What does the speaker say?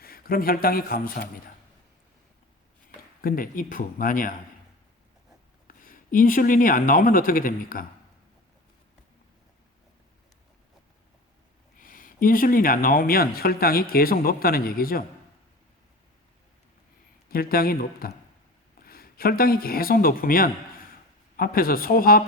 그럼 혈당이 감소합니다. 근데 if 만약 인슐린이 안 나오면 어떻게 됩니까? 인슐린이 안 나오면 혈당이 계속 높다는 얘기죠. 혈당이 높다. 혈당이 계속 높으면 앞에서 소화